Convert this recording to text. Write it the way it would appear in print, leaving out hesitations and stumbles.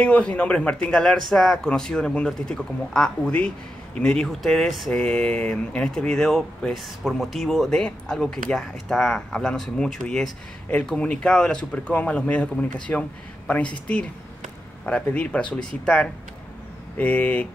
Amigos, mi nombre es Martín Galarza, conocido en el mundo artístico como AUD, y me dirijo a ustedes en este video pues por motivo de algo que ya está hablándose mucho, y es el comunicado de la Supercom a los medios de comunicación para insistir, para pedir, para solicitar